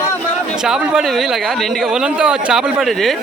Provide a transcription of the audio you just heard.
చేపలు పడేవి ఇలాగా నిండుగా ఒళ్ళంతా చేపలు పడేది.